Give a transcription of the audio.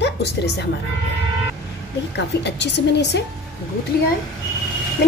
उस तरह से हमारा हो गया। देखिए काफ़ी अच्छे से मैंने इसे गूँथ लिया है।